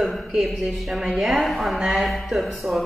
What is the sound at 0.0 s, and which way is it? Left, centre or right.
Speech, centre.